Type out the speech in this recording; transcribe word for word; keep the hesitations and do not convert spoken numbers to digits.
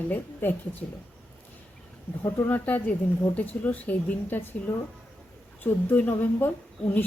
দেখেছিল। ঘটনাটা যেদিন ঘটেছিল সেই দিনটা ছিল চোদ্দোই নভেম্বর উনিশ।